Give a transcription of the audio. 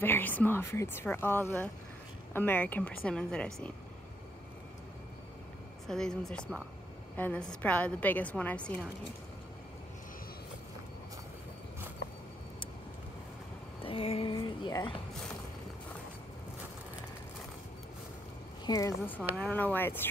Very small fruits for all the American persimmons that I've seen. So these ones are small. And this is probably the biggest one I've seen on here. There, yeah. Here's this one. I don't know why it's